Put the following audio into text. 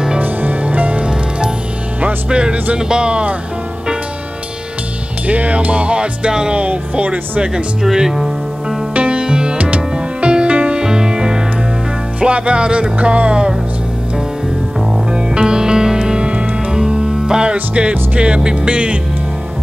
My spirit is in the bar. Yeah, my heart's down on 42nd Street. Flop out under cars. Fire escapes can't be beat.